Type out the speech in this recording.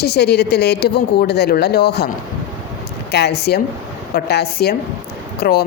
ശരീരത്തിൽ ഏറ്റവും കൂടുതലുള്ള ലോഹം? Calcium, potassium, chromium.